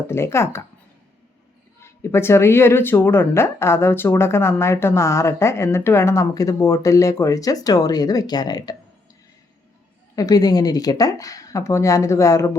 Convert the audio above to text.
ആക്കാം. ഇപ്പോൾ ചെറിയൊരു ചൂടുണ്ട്, അത് ചൂടൊക്കെ നന്നായിട്ടൊന്ന് ആറട്ടെ. എന്നിട്ട് വേണം നമുക്കിത് ബോട്ടിലേക്ക് ഒഴിച്ച് സ്റ്റോർ ചെയ്ത് വെക്കാനായിട്ട്. ഇപ്പോൾ ഇതിങ്ങനെ ഇരിക്കട്ടെ. അപ്പോൾ ഞാനിത് വേറൊരു